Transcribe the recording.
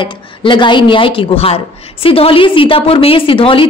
लगाई न्याय की गुहार। सिधौली सीतापुर में सिधौली।